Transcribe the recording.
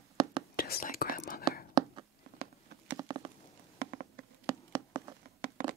Just like grandmother.